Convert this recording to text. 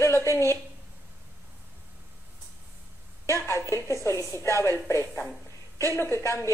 Lo tenía aquel que solicitaba el préstamo. ¿Qué es lo que cambia?